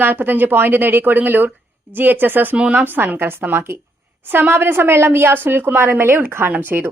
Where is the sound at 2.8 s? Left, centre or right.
Right.